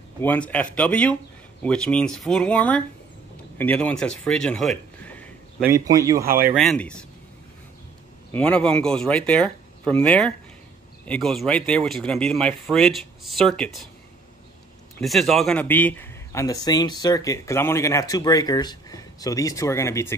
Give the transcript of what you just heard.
One's FW, which means food warmer, and the other one says fridge and hood. Let me point you how I ran these. One of them goes right there. From there, it goes right there, which is gonna be my fridge circuit. This is all gonna be on the same circuit because I'm only gonna have two breakers. So these two are gonna be together.